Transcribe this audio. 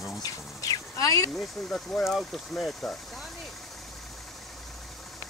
Mislim da tvoj auto smeta.